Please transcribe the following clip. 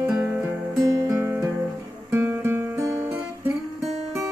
(no speech)